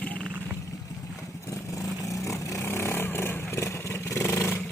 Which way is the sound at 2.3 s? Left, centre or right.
Left.